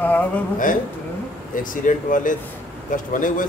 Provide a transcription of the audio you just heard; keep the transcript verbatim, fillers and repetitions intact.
हैं? एक्सीडेंट वाले कष्ट बने हुए।